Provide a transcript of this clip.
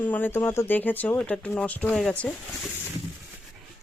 মানে তোমরা তো দেখেছো, এটা একটু নষ্ট হয়ে গেছে।